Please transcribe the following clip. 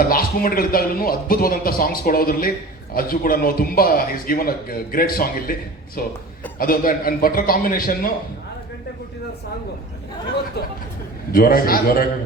Last ಮೂಮೆಂಟ್ಗಳಿದ್ದಾಗಲೂ ಅದ್ಭುತವಾದಂಥ songs ಕೊಡೋದ್ರಲ್ಲಿ Ajju ಕೂಡ ತುಂಬಾ he's given a great song ಇಲ್ಲಿ. ಸೊ ಅದೊಂದು and butter combination. ಜೋರಾಗಿ ಜೋರಾಗಿ.